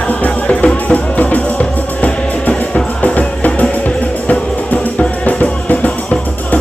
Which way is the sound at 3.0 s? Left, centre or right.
Left.